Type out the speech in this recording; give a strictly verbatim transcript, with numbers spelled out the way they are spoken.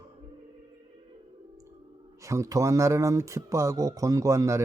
형통한 날에는 기뻐하고 곤고한 날에는